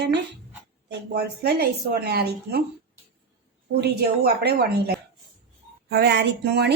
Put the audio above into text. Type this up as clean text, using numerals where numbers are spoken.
ને એક બોલ્સ લઈ લઈશું અને આ રીતનું પૂરી જેવું આપણે વણી લઈ. હવે આ રીતનું વણી.